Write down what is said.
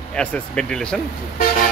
SS ventilation.